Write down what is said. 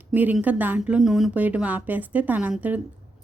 మీరు ఇంకా దాంట్లో నూనె పోయడం ఆపేస్తే తనంత.